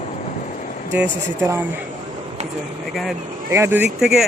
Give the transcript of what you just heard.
জয় শ্রী সীতারাম কি জয়। এখানে দুদিক থেকে।